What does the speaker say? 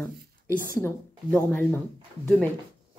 Et sinon, normalement, demain,